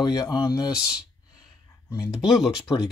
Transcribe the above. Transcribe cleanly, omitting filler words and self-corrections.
You on this. I mean, the blue looks pretty